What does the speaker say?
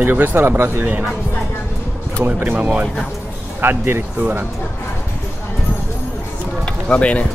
Meglio questa è la brasilena, come prima volta. Addirittura. Va bene,